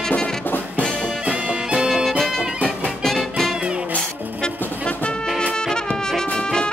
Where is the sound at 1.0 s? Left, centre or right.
Right.